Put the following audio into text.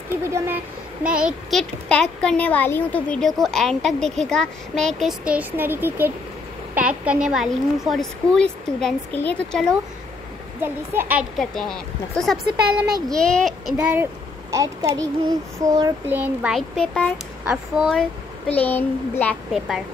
की वीडियो में मैं एक किट पैक करने वाली हूँ, तो वीडियो को एंड तक देखेगा। मैं एक स्टेशनरी की किट पैक करने वाली हूँ for school students के लिए, तो चलो जल्दी से ऐड करते हैं। तो सबसे पहले मैं ये इधर ऐड करी हूँ 4 plane white paper और 4 plane black paper.